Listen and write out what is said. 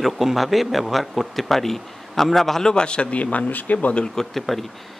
এরকমভাবে ব্যবহার করতে পারি। আমরা ভালোবাসা দিয়ে মানুষকে বদল করতে পারি।